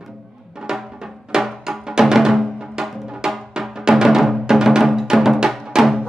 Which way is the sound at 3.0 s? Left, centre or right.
Centre.